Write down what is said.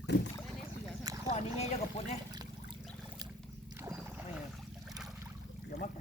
พ่ออันนี้ไงเจ้ากับปดเนี่ย เดี๋ยวมา